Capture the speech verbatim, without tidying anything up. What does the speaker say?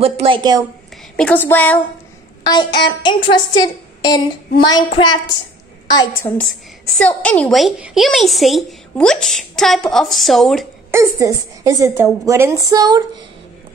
With Lego because, well, I am interested in Minecraft items. So anyway, you may say, which type of sword is this? Is it the wooden sword?